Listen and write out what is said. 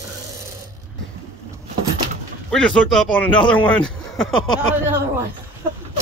We just hooked up on another one. Not another one.